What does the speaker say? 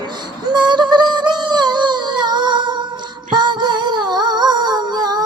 നിർവൃതിയെല്ലാം പകരാം ഞാൻ.